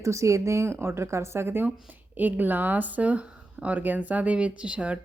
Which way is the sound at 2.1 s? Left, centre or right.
Right.